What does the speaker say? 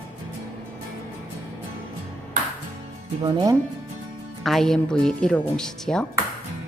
이번엔 IMV 150 CG요.